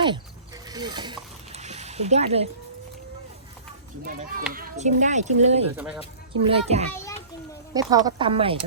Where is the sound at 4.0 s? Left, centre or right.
Right.